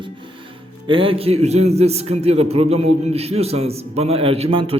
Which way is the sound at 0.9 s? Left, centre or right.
Centre.